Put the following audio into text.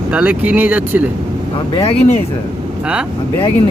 তাহলে কি নিয়ে যাচ্ছিলে? আমার ব্যাগই নেই স্যার। হ্যাঁ? আমার ব্যাগই নেই।